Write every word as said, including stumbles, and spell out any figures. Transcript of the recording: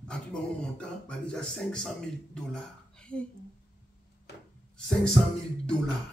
Atuni bango montant, babi eza cinq cent mille dollars. cinq cent mille dollars.